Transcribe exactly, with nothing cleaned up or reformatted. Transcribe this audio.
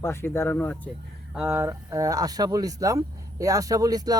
পাশে দাঁড়ানো আছে। আর আহ, আশরাফুল ইসলাম, এই আশরাফুল ইসলাম।